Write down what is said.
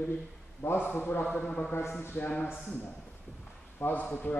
Bazı fotoğraflarına bakarsın hiç beğenmezsin de. Bazı fotoğraflarına